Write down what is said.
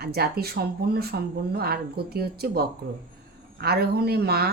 জাতি সম্পূর্ণ সম্পূর্ণ, আর গতি হচ্ছে বক্র। আরোহণে মা।